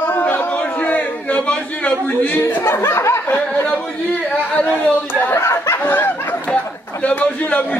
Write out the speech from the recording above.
Il a mangé la bougie. Et la bougie, elle est il a mangé la bougie.